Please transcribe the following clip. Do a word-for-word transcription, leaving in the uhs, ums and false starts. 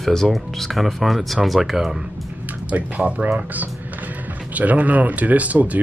Fizzle, which is kind of fun. It sounds like um, like Pop Rocks, which I don't know, do they still do